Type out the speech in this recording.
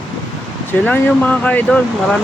So yun lang yung mga ka-idol. Maraming